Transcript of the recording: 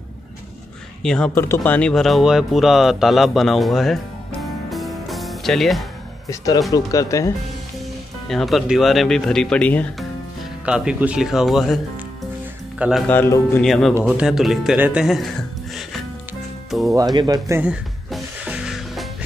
यहाँ पर तो पानी भरा हुआ है, पूरा तालाब बना हुआ है। चलिए इस तरफ रुख करते हैं। यहाँ पर दीवारें भी भरी पड़ी हैं, काफ़ी कुछ लिखा हुआ है। कलाकार लोग दुनिया में बहुत हैं तो लिखते रहते हैं। तो आगे बढ़ते हैं।